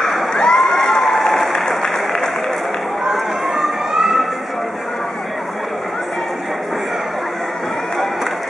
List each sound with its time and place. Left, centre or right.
0.3 s a sound: left; by 1.5 s centre
1.7 s applause: centre
3.1 s run: centre